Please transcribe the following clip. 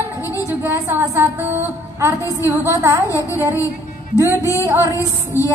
Ini juga salah satu artis ibu kota, yaitu dari Dudy Oris.